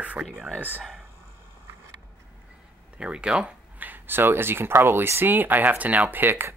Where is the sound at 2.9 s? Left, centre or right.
Right.